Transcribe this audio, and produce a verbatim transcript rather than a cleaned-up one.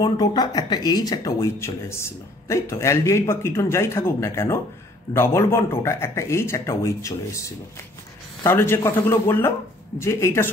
Bond ওটা একটা H একটা ওইচ চলে এসেছিল, তাই তো? অ্যালডিহাইড বা কিটোন যাই থাকুক না কেন, ডবল বন্ড ওটা একটা এইচ একটা ওইচ চলে এসেছিল। তাহলে যে কথাগুলো বললাম যে এইটা।